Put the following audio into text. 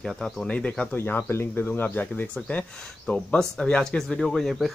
किया था, तो नहीं देखा तो यहाँ पे लिंक दे दूंगा, आप जाके देख सकते हैं। तो बस अभी आज के इस वीडियो को यहीं पे।